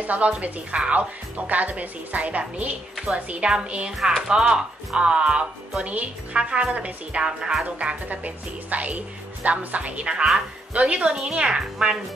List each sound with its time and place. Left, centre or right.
0.0 s a woman's voice: right
11.1 s a woman's voice: centre